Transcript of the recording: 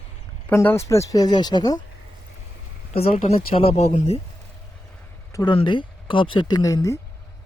పెండాల్ spray చేశాక result అనేది చాలా బాగుంది. చూడండి, కాప్ సెట్టింగ్ అయింది.